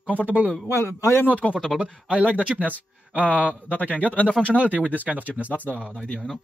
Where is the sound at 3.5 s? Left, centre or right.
Left.